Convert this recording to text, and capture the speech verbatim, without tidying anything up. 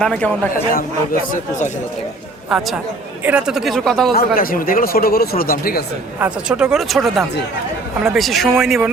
দামে কেমন রাখা যায়? দাম পড়বে হচ্ছে পঁচাশি হাজার টাকা। আচ্ছা, এটাতে তো কিছু কথা বলতে পারেন। এগুলো ছোট গরু, ছোট দাম, ঠিক আছে। আচ্ছা, ছোট গরু ছোট দাম। আমরা বেশি সময় নিব না।